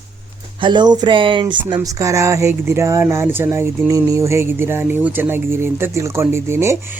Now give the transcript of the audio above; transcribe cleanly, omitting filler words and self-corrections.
Hello friends, ನಮಸ್ಕಾರ. ಹೇಗಿದ್ದೀರಾ? ನಾನು ಚೆನ್ನಾಗಿದ್ದೀನಿ. ನೀವು ಹೇಗಿದ್ದೀರಾ? ನೀವು ಚೆನ್ನಾಗಿದ್ದೀರಿ ಅಂತ ತಿಳ್ಕೊಂಡಿದ್ದೀನಿ.